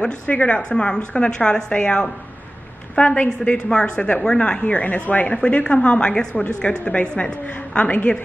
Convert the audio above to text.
We'll just figure it out tomorrow. I'm just going to try to stay out, find things to do tomorrow so that we're not here in his way. And if we do come home, I guess we'll just go to the basement and give